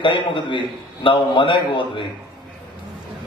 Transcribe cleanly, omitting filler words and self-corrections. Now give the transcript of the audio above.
ಕೈ ಮುಗಿದ್ವಿ, ನಾವು ಮನೆಗೆ ಹೋದ್ವಿ.